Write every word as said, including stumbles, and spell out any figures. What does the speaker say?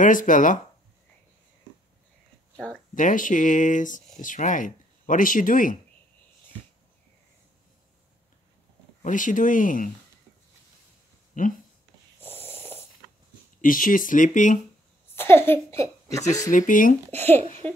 Where's Bella? There she is. That's right. What is she doing? What is she doing? Hmm? Is she sleeping? Is she sleeping?